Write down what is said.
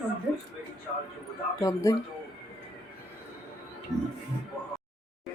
টক দই।